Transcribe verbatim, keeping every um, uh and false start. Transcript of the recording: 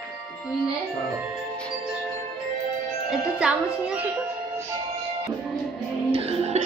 একটা চামচ নিয়ে আসো তো।